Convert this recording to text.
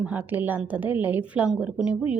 ಹಾಕಲಿಲ್ಲ ಅಂತಂದರೆ ಲೈಫ್ ಲಾಂಗ್ವರೆಗೂ ನೀವು.